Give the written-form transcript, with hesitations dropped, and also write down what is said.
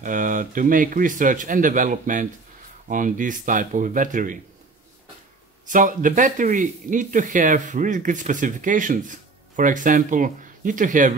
to make research and development on this type of battery. So the battery need to have really good specifications. For example, need to have